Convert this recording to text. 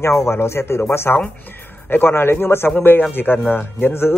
Nhau và nó sẽ tự động bắt sóng. Đấy, còn là nếu như mất sóng kênh B em chỉ cần nhấn giữ.